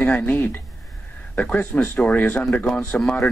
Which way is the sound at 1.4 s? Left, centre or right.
Left.